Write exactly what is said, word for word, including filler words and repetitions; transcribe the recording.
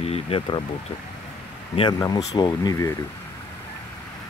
И нет работы. Ни одному слову не верю.